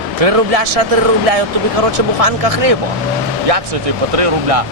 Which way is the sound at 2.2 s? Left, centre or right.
Right.